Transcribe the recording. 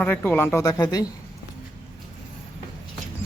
একটু ওলানটাও দেখাই দিই।